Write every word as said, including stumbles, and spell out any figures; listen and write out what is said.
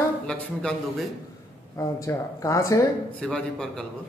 लक्ष्मीकांत दुबे। अच्छा, कहाँ से? शिवाजी पार्क अलवर।